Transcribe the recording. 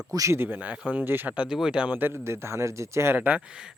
কুশি দিবে না। এখন যে সারটা দিব এটা আমাদের ধানের যে চেহারাটা